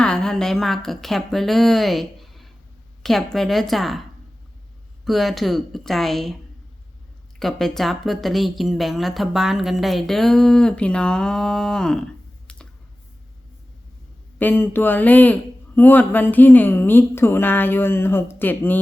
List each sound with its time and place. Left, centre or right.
0.0 s speech: centre
5.0 s speech: centre
7.3 s speech: centre
14.3 s speech: centre